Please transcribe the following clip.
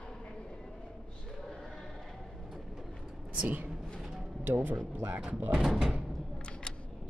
Let's see. Dover black button.